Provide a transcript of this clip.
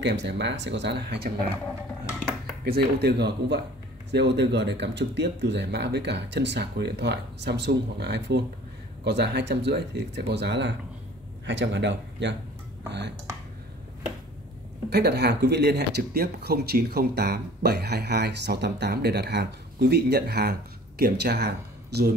Kèm giải mã sẽ có giá là 200 ngàn. Cái dây OTG cũng vậy, dây OTG để cắm trực tiếp từ giải mã với cả chân sạc của điện thoại Samsung hoặc là iPhone có giá 250 thì sẽ có giá là 200 ngàn đồng nha. Đấy. Cách đặt hàng, quý vị liên hệ trực tiếp 0908 722 688 để đặt hàng. Quý vị nhận hàng, kiểm tra hàng rồi.